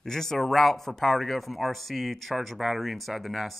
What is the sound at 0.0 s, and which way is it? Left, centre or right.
Speech, centre.